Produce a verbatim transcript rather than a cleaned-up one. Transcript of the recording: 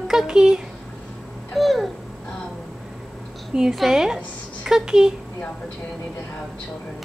Cookie. Um, You say it? Cookie. The opportunity to have children.